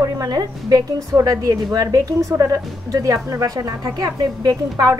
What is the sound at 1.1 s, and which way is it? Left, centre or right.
A woman's voice, right.